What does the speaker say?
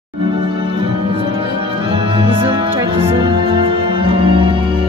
Zoom, try to zoom.